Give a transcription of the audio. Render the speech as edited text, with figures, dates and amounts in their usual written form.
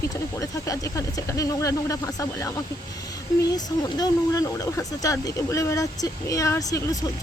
পিছনে পড়ে থাকে আর যেখানে সেখানে নোংরা নোংরা ভাষা বলে আমাকে। মেয়ের সম্বন্ধেও নোংরা নোংরা ভাষা চারদিকে বলে বেড়াচ্ছে। মেয়ে আর সেগুলো সহ্য।